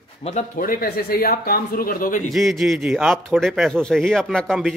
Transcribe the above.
मतलब थोड़े पैसे से ही आप काम शुरू कर दोगे जी? जी जी जी, आप थोड़े पैसों से ही अपना काम।